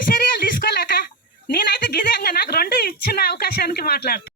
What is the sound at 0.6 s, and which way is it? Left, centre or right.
Speech, left.